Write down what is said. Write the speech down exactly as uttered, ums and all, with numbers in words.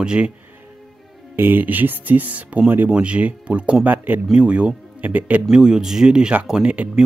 Bondye e jistis, pou mande Bondye pou l konbat ènmi ou yo, enben ènmi ou yo Dye deja konnen ènmi.